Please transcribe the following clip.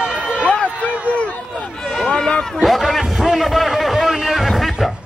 Wakanifunga pale korokoroni miezi 6.